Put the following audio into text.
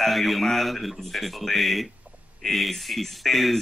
Más del proceso de existencia.